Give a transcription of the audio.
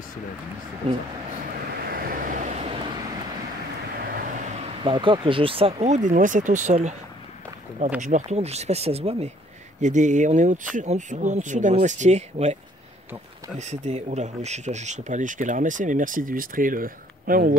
C'est la vie, c'est comme ça. Bah encore que je sens. Oh, des noisettes au sol. Pardon, je me retourne, je sais pas si ça se voit, mais il y a des. On est au-dessus, en dessous, en dessous d'un noisetier. Ouais. Attends. Et c'est des. Oh là, oui, je ne serais pas allé jusqu'à la ramasser, mais merci d'illustrer le. Ouais, on voit.